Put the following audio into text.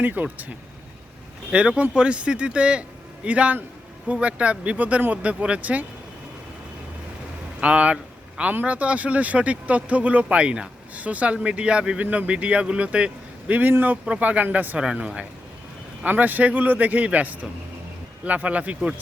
করছে। এরকম পরিস্থিতিতে ইরান খুব একটা বিপদের মধ্যে পড়েছে। আর আমরা তো আসলে সঠিক তথ্যগুলো পাই না। সোশ্যাল মিডিয়া, বিভিন্ন মিডিয়াগুলোতে বিভিন্ন প্রপাগান্ডা ছড়ানো হয়, আমরা সেগুলো দেখেই ব্যস্ত, লাফালাফি করছি।